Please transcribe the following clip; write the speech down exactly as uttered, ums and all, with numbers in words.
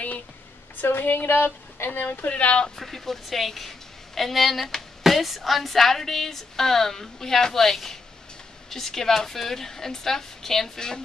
So we hang it up and then we put it out for people to take. And then this on Saturdays, um, we have like just give out food and stuff, canned food.